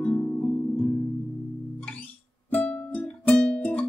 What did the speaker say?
(no speech)